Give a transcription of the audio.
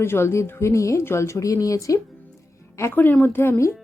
জল দিয়ে ধুয়ে নিয়ে জল ঝরিয়ে নিয়েছি। এখন এর মধ্যে আমি